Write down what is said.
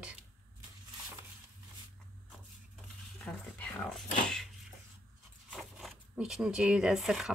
Of the pouch. You can do this a couple.